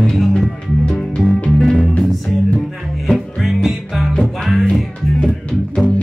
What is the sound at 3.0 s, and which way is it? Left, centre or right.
Music, centre.